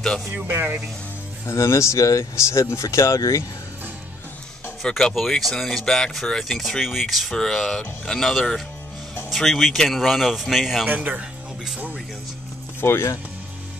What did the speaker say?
Stuff. Humanity. And then this guy is heading for Calgary for a couple of weeks, and then he's back for, I think, 3 weeks for another 3-weekend run of mayhem. Bender. It'll be 4 weekends. 4, yeah.